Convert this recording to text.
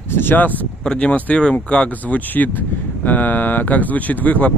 Сейчас продемонстрируем, как звучит выхлоп.